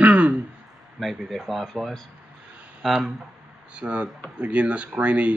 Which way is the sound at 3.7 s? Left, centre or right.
Centre.